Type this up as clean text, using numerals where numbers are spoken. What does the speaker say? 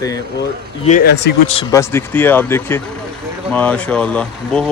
और ये ऐसी कुछ बस दिखती है, आप देखिए माशाअल्लाह।